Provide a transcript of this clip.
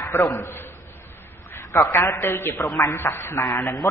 ព្រហ្ម ក៏កើតទៅជាព្រហ្មញ្ញសាសនានឹង។